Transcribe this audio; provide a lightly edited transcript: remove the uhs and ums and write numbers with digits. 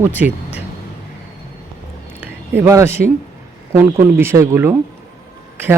উচিত। এবার আসি কোন কোন বিষয়গুলো খেয়াল।